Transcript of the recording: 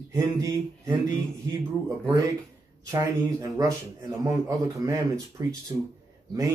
Hindi, Hebrew, Hebraic, Chinese, and Russian, and among other commandments preached to